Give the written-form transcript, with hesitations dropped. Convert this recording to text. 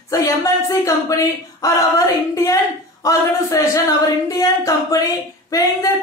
So MNC company or our Indian organization, our Indian company paying the